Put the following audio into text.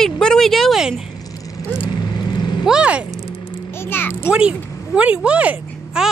What are we doing? What? What?